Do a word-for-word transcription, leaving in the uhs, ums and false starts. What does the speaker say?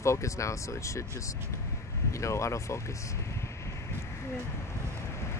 Focus now, so it should just, you know, autofocus. Yeah.